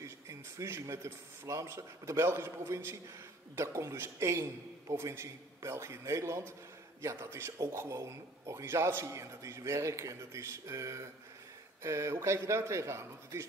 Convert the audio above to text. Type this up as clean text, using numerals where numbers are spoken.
In fusie met de Vlaamse, met de Belgische provincie. Daar komt dus één provincie België-Nederland. Ja, dat is ook gewoon organisatie en dat is werk en dat is... Hoe kijk je daar tegenaan? Want het is